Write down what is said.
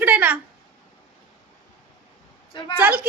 इकडे ना. चल की.